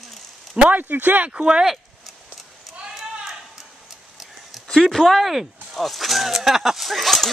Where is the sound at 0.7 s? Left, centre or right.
Right.